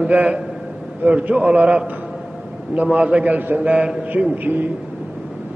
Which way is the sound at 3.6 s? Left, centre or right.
Centre.